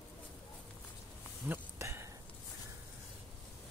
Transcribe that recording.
Nope.